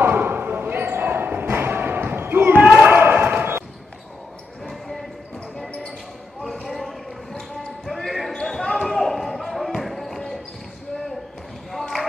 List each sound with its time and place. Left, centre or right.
0.0 s basketball bounce: right
4.6 s basketball bounce: centre
6.4 s basketball bounce: centre